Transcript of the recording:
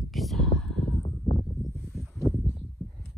Güzel.